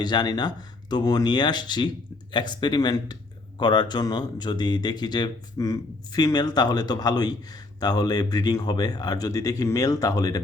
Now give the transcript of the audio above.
জানি না, তবুও নিয়ে আসছি এক্সপেরিমেন্ট করার জন্য। যদি দেখি যে ফিমেল তাহলে তো ভালোই, তাহলে ব্রিডিং হবে, আর যদি দেখি মেল তাহলে এটা।